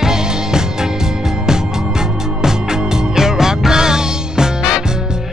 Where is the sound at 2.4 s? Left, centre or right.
Centre.